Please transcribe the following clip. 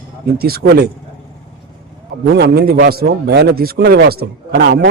నేను తీసుకోలేదు. ఆ భూమి అమ్మింది వాస్తవం, భయాన్ని తీసుకున్నది వాస్తవం, కానీ అమౌంట్.